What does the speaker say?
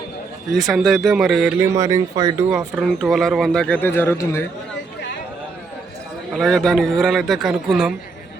ఈ సంత అయితే మరి early morning 5 to afternoon 12 or 1 దాకా అయితే జరుగుతుంది. అలాగే దాని వివరాలు అయితే కనుక్కుందాం.